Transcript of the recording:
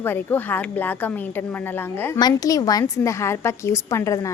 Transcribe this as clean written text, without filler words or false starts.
வரைக்கும் ஹேர் பிளாக்காக மெயின்டைன் பண்ணலாங்க. மந்த்லி ஒன்ஸ் இந்த hair pack use பண்ணுறதுனால.